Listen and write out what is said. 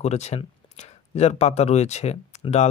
করেছেন, যার পাতা রয়েছে, ডাল।